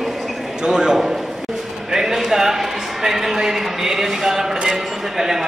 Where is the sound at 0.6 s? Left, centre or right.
Centre.